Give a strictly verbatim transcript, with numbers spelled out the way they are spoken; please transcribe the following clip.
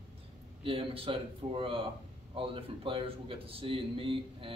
Yeah, I'm excited for uh, all the different players we'll get to see and meet. And